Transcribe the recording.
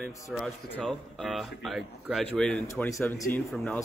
My name's Siraj Patel. I graduated in 2017 from Niles.